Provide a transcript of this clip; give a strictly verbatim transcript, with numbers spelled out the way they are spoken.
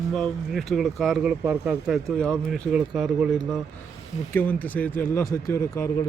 ತುಂಬ ಮಿನಿಸ್ಟರ್ಗಳ ಕಾರ್ಗಳು ಪಾರ್ಕ್ ಆಗ್ತಾ ಇತ್ತು. ಯಾವ ಮಿನಿಸ್ಟರ್ಗಳ ಕಾರುಗಳಿಲ್ಲ. ಮುಖ್ಯಮಂತ್ರಿ ಸಹಿತ ಎಲ್ಲ ಸಚಿವರ ಕಾರುಗಳು.